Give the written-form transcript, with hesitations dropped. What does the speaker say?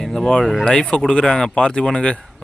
இந்த பால் லைஃப்பை கொடுக்குறாங்க பார்த்திபனுக்கு.